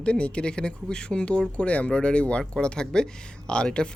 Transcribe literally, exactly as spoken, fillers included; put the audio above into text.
নেকের এখানে খুবই সুন্দর করে এমব্রয়ডারি ওয়ার্ক করা থাকবে। আর এটা।